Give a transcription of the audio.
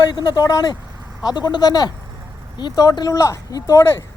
ഒഴുകുന്ന തോടാണ്. അതുകൊണ്ട് തന്നെ ഈ തോട്ടിലുള്ള ഈ തോട്.